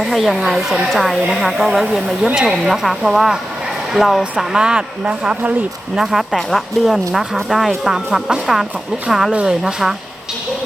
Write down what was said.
ถ้ายังไงสนใจนะคะ ก็แวะเวียนมาเยี่ยมชมนะคะ เพราะว่า เราสามารถนะคะผลิตนะคะแต่ละเดือนนะคะได้ตามความต้องการของลูกค้าเลยนะคะ